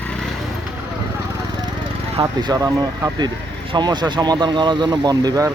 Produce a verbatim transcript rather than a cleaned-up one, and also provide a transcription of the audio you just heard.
হাতি সরানো, হাতির সমস্যা সমাধান করার জন্য বন বিভাগের।